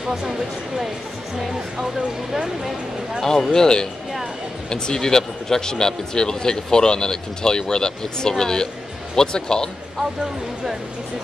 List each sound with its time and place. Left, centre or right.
0.0 s speech: centre
3.2 s a man's voice: centre